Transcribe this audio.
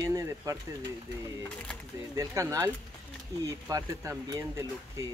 Viene de parte del canal y parte también de lo que